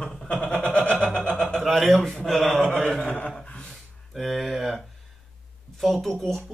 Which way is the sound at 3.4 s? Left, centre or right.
Left.